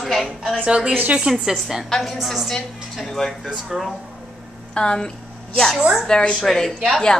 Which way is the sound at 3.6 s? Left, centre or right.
Centre.